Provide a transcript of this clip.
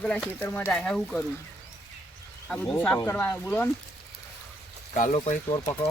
પેલા ખેતરમાં જાય, શું કરું? આ બધું સાફ કરવા આવ્યો, બોલો ને. કાલો પછી ચોર પકડો.